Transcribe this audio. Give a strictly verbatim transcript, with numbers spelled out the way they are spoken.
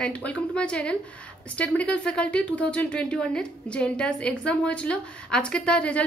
And welcome to my channel. State Medical Faculty two thousand twenty ওয়ানের যে entrance exam হয়েছিল, আজকে তার রেজাল্ট।